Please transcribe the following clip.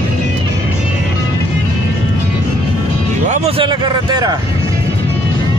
Y vamos a la carretera.